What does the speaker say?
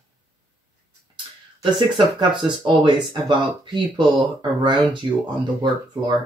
The Six of Cups is always about people around you on the work floor.